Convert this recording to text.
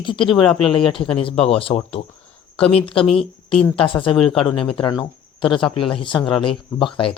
कितीतरी वेळ आपल्याला या ठिकाणीच बघावं असं वाटतो. कमीत कमी 3 तासाचा वेळ काढून या मित्रांनो, तरच आपल्याला हे संग्रहालय बघता येतं.